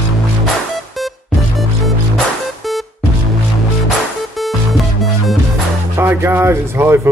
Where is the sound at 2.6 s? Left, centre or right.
Centre.